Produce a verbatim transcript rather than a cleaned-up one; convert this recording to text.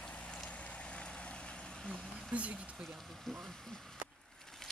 Monsieur qui te regarde.